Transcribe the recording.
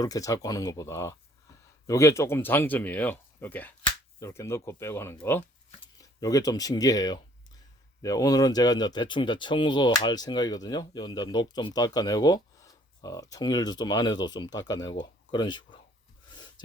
이렇게 잡고 하는 것보다 요게 조금 장점이에요. 요게 이렇게 넣고 빼고 하는 거, 요게 좀 신기해요. 네, 오늘은 제가 이제 대충 다 청소할 생각이거든요. 요 이제 녹 좀 닦아내고, 총열도 좀 안에도 좀 닦아내고 그런 식으로.